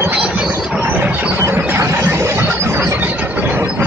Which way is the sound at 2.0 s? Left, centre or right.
Right.